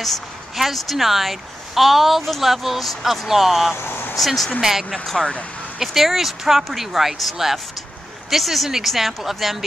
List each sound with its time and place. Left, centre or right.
0.0 s speech: centre
3.7 s speech: left
4.2 s speech: centre